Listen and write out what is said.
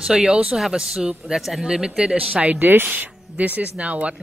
So you also have a soup that's unlimited, a side dish. This is now what?